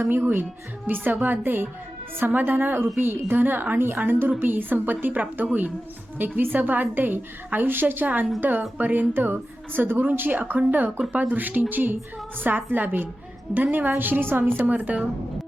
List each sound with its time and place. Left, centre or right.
0.0 s a woman's voice: right